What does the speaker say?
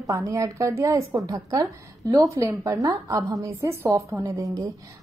पानी ऐड कर दिया। इसको ढककर लो फ्लेम पर ना अब हम इसे सॉफ्ट होने देंगे।